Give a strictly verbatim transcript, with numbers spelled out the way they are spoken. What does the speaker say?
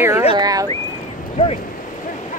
Her out. Hurry.